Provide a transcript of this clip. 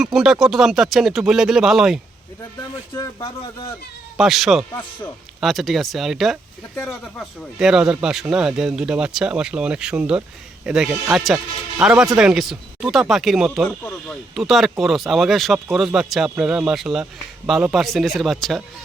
কোনটা কত দাম চাচ্ছেন একটু বলে দিলে ভালো হয়। এটার দাম হচ্ছে 12,500। 500। আচ্ছা ঠিক আছে। আর এটা? এটা 13,500 ভাই। 13,500 না? দুইটা বাচ্চা মাশাআল্লাহ অনেক সুন্দর। এ দেখেন। আচ্ছা আরো বাচ্চা দেখেন কিছু তোতা পাখির মতন, তোতার করস। আমাকে সব করস বাচ্চা আপনারা মাশাআল্লাহ ভালো পার্সেন্টেজের বাচ্চা।